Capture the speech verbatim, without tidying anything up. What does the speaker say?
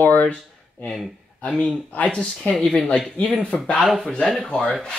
And I mean, I just can't even, like, even for Battle for Zendikar,